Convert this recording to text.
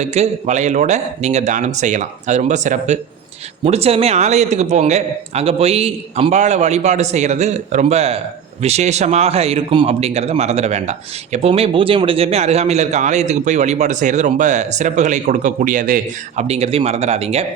வளையலோட நீங்கள் தானம் செய்யலாம். அது ரொம்ப சிறப்பு. முடிச்சதுமே ஆலயத்துக்கு போங்க. அங்கே போய் அம்பாளை வழிபாடு செய்கிறது ரொம்ப விசேஷமாக இருக்கும் அப்படிங்கிறத மறந்துட வேண்டாம். எப்போவுமே பூஜை முடிஞ்சதுமே அருகாமையில் இருக்க ஆலயத்துக்கு போய் வழிபாடு செய்கிறது ரொம்ப சிறப்புகளை கொடுக்கக்கூடியது அப்படிங்கிறதையும் மறந்துடாதீங்க.